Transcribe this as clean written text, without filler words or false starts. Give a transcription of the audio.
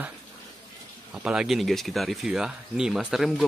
Apalagi nih guys, kita review ya. Nih master rem gue.